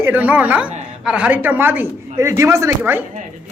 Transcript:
এটা নর না? আর হাড়িটা মাদি। এটা ডিম আছে নাকি ভাই? হ্যাঁ।